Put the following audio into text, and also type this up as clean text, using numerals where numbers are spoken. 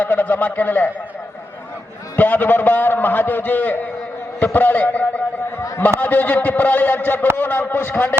जमा केलेले आहे. त्याचबरोबर महादेवजी टिपराळे, महादेवजी टिपराळे यांच्याकडून अंकुश खांडे.